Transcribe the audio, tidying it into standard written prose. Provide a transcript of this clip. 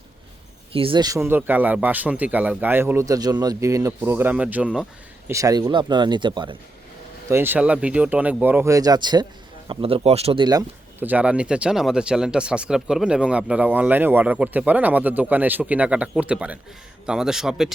কি যে সুন্দর কালার, বাসন্তী কালার, গায়ে হলুদের জন্য, বিভিন্ন প্রোগ্রামের জন্য এই শাড়িগুলো আপনারা নিতে পারেন। তো ইনশাল্লাহ ভিডিওটা অনেক বড় হয়ে যাচ্ছে, আপনাদের কষ্ট দিলাম। তো যারা নিতে চান আমাদের চ্যানেলটা সাবস্ক্রাইব করবেন এবং আপনারা অনলাইনে অর্ডার করতে পারেন, আমাদের দোকানে এসেও কেনাকাটা করতে পারেন। তো আমাদের শপের।